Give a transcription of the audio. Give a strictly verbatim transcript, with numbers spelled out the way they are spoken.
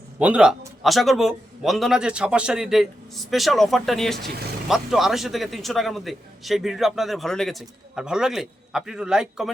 বন্ধুরা, আশা করব বন্দনা যে ছাপার শাড়ির যে স্পেশাল অফারটা নিয়ে এসেছি মাত্র আড়াইশো থেকে তিনশো টাকার মধ্যে, সেই ভিডিওটা আপনাদের ভালো লেগেছে। আর ভালো লাগলে আপনি একটু লাইক, কমেন্ট।